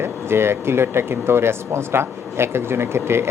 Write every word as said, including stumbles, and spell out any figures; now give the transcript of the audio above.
যে কিলয়েডটা কিন্তু রেসপন্সটা এক একজনের ক্ষেত্রে।